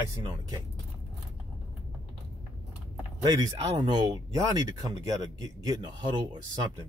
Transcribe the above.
Icing on the cake. Ladies, I don't know. You all need to come together, get in a huddle or something.